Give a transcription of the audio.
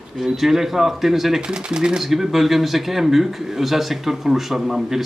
CLK Akdeniz Elektrik bildiğiniz gibi bölgemizdeki en büyük özel sektör kuruluşlarından birisi.